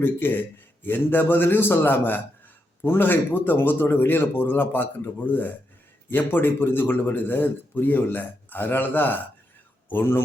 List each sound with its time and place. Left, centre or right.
0.0 s a man's voice: left